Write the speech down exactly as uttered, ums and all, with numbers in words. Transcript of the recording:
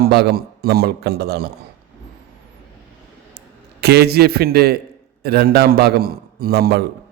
ഭാഗം നമ്മൾ കണ്ടതാണ്. കെ ജി എഫിന്റെ രണ്ടാം ഭാഗം നമ്മൾ.